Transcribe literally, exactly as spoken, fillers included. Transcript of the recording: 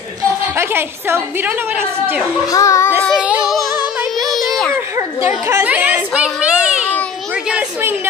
Okay, so we don't know what else to do. Hi. This is Noah, my brother, her, their cousin. We're gonna swing me. We're gonna swing.